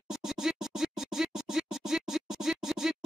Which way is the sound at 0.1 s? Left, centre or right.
Centre.